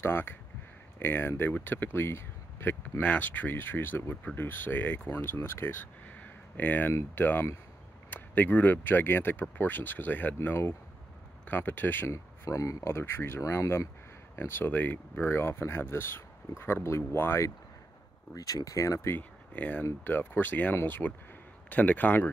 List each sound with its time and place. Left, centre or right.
0.0 s speech: left
6.0 s a sound: left
7.2 s speech: left
12.1 s speech: left
12.8 s speech: left
18.3 s speech: left
19.1 s speech: left